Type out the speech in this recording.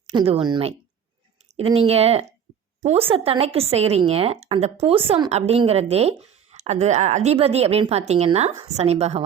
இது உண்மை. இது நீங்கள் பூசத்தன்னைக்கு செய்கிறீங்க. அந்த பூசம் அப்படிங்கிறதே அது அதிபதி அப்படின்னு பார்த்தீங்கன்னா சனி பகவான்.